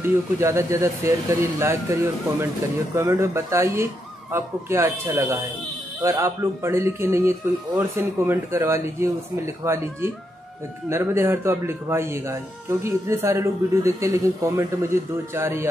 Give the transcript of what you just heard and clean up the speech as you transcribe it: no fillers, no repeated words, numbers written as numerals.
Video को ज़्यादा से ज़्यादा शेयर करिए, लाइक करिए और कमेंट करिए, और कमेंट में बताइए आपको क्या अच्छा लगा है। अगर आप लोग पढ़े लिखे नहीं है तो कोई और से कमेंट करवा लीजिए, उसमें लिखवा लीजिए। नर्मदे हर तो आप लिखवाइएगा, क्योंकि इतने सारे लोग वीडियो देखते हैं लेकिन कमेंट मुझे 2-4 या।